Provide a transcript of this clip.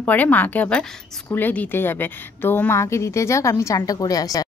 পরে মাকে আবার স্কুলে দিতে যাবে। তো মাকে দিতে যাক, আমি চানটা করে আসি।